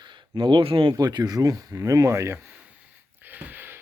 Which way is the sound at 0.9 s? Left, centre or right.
Right.